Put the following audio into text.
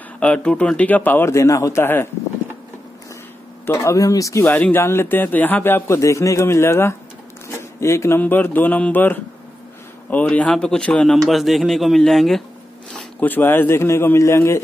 220 का पावर देना होता है। तो अभी हम इसकी वायरिंग जान लेते हैं। तो यहाँ पे आपको देखने को मिल जाएगा 1 नंबर, 2 नंबर, और यहाँ पे कुछ नंबर्स देखने को मिल जाएंगे, कुछ वायर्स देखने को मिल जाएंगे।